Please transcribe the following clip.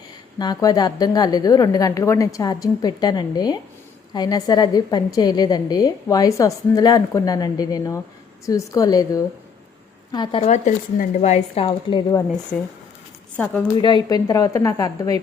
నాకు అది అర్థం కాలేదు. 2 గంటలు కూడా నేను ఛార్జింగ్ పెట్టానండి, అయినా సరే అది పని చేయలేదండి. వాయిస్ వస్తుందిలే అనుకున్నానండి నేను, చూసుకోలేదు. ఆ తర్వాత తెలిసిందండి వాయిస్ రావట్లేదు అనేసి. సగం వీడియో అయిపోయిన తర్వాత నాకు అర్థమైపోయింది.